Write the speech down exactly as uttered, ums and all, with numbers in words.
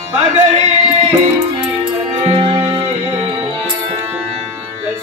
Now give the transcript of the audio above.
पगडीची.